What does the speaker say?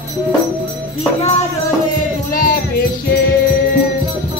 Ki padone tous les péchés.